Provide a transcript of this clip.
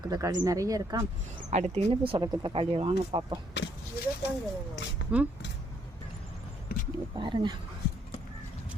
தக்காளி நிறைய இருக்கா? அடுத்து இனிப்பு சொடக்கு தக்காளியை வாங்க பார்ப்போம். இங்க பாருங்க.